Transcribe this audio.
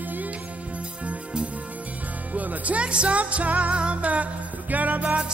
Well, I take some time and forget about.